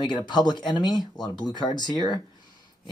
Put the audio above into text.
We get a Public Enemy, a lot of blue cards here.